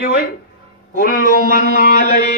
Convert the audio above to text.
وایي؟ کل من علیها.